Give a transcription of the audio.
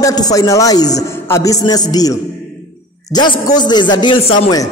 To finalize a business deal. Just because there is a deal somewhere.